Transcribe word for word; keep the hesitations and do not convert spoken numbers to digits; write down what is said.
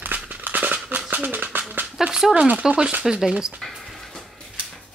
Так все равно, кто хочет, пусть доест.